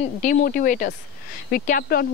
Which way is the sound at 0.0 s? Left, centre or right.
Left.